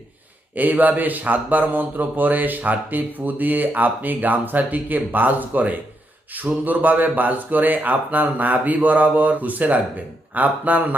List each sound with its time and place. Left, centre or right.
0.5 s speech: right